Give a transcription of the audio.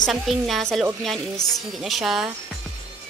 Something na sa loob niyan is hindi na siya.